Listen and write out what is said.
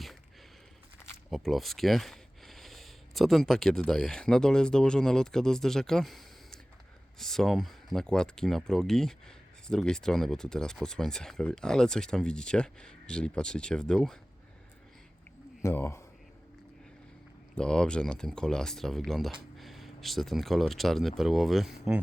Oplowskie. Co ten pakiet daje? Na dole jest dołożona lotka do zderzaka. Są nakładki na progi. Z drugiej strony, bo tu teraz pod słońce, ale coś tam widzicie, jeżeli patrzycie w dół. No, dobrze na tym kole Astra wygląda. Jeszcze ten kolor czarny, perłowy.